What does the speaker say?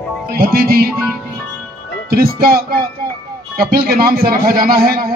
भतीजी त्रिस्का कपिल के नाम से रखा जाना है।